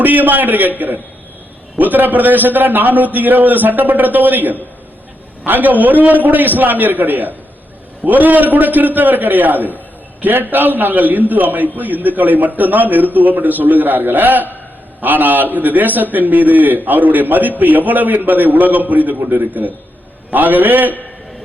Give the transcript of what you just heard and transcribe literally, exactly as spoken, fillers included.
முடியுமா என்று கேட்கிறேன். உத்தரப்பிரதேசத்தில் நானூத்தி இருபது சட்டமன்ற தொகுதிகள், அங்க ஒருவர் கூட இஸ்லாமியர் கிடையாது, ஒருவர் கூட கிறிஸ்தவர் கிடையாது. கேட்டால் நாங்கள் இந்து அமைப்பு, இந்துக்களை மட்டும்தான் நிறுத்துவோம் என்று சொல்லுகிறார்களே. ஆனால் இந்த தேசத்தின் மீது அவருடைய மதிப்பு எவ்வளவு என்பதை உலகம் புரிந்து கொண்டிருக்கிறது. ஆகவே.